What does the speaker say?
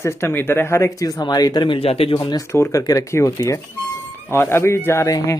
System इधर है, हर एक चीज हमारे इधर मिल जाती है जो हमने स्टोर करके रखी होती है। और अभी जा रहे हैं।